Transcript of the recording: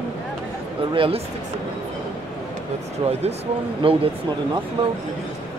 A realistic. Let's try this one. No, that's not enough load.